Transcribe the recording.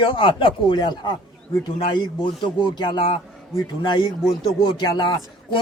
आला कोळ्याला, विठू नाईक बोलतो गोट्याला, विठू नाईक बोलतो गोट्याला.